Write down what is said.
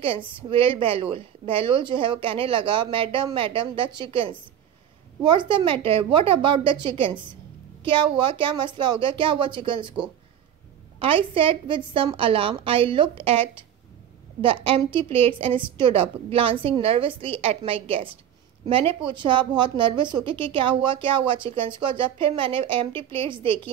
Chickens, wailed Bahlol. Bahlol जो है वो कहने लगा, "Madam, madam, the chickens." What's the matter? What about the chickens? क्या हुआ, क्या मसला हो गया, क्या हुआ चिकन्स को? I said with some alarm. I looked at the empty plates and stood up, glancing nervously at my guest. मैंने पूछा बहुत नर्वस होके कि क्या हुआ, क्या हुआ चिकन्स को? और जब फिर मैंने एम्प्टी प्लेट्स देखी।